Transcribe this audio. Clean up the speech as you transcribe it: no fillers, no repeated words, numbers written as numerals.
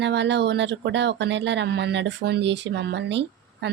వాళ్ళ ఓనర్ కూడా ఒక నెల రమ్మన్నాడు ఫోన్ చేసి మమ్మల్ని.